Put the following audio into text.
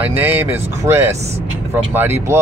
My name is Chris from Mighty Blood.